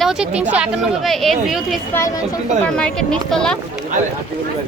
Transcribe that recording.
এটা হচ্ছে 391/A03 Smile Mansion super market, নিচতলা।